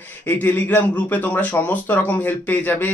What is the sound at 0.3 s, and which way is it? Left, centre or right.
Speech, left.